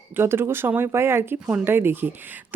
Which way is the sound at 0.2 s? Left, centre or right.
Right.